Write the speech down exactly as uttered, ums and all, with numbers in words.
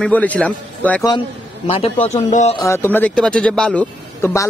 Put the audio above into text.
আমি বলেছিলাম। তো এখন মাঠে প্রচন্ড তোমরা দেখতে পাচ্ছ যে বালু, তো বালু।